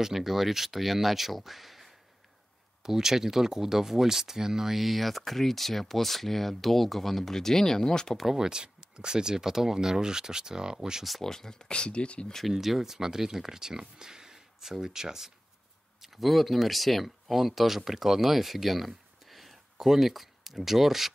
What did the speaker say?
Говорит, что я начал получать не только удовольствие, но и открытие после долгого наблюдения. Ну, можешь попробовать. Кстати, потом обнаружишь, что очень сложно так сидеть и ничего не делать, смотреть на картину целый час. Вывод номер 7. Он тоже прикладной, офигенный. Комик Джордж